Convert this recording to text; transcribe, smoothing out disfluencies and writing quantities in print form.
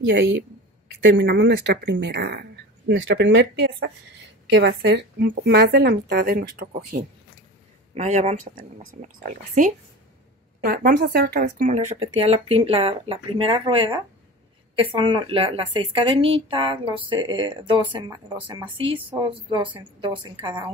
Y ahí terminamos nuestra primera pieza, que va a ser más de la mitad de nuestro cojín. Ya vamos a tener más o menos algo así. Vamos a hacer otra vez, como les repetía, la primera rueda, que son las 6 cadenitas, los 12 macizos, dos en cada